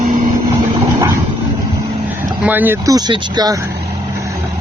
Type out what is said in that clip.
Манітушечка.